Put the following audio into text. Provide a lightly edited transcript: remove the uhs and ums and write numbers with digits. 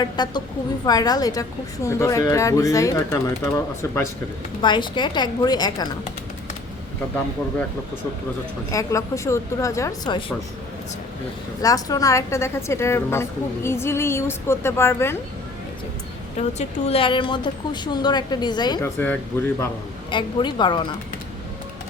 এটা তো খুবই ভাইরাল, এটা খুব সুন্দর একটা এটা আছে 1 ভরি ডিজাইন। 1 আনা, এটা আবার আছে 22 ক্যারেট। 22 ক্যারেট, 1 ভরি 1 আনা। এটার দাম পড়বে 1,70,600। 1,70,600। 600। আচ্ছা, লাস্ট ওয়ান আরেকটা দেখাচ্ছে, এটা মানে খুব ইজিলি ইউজ করতে পারবেন। এই যে, এটা হচ্ছে টু লেয়ারের মধ্যে খুব সুন্দর একটা ডিজাইন। এটা আছে 1 ভরি 12 আনা। 1 ভরি 12 আনা।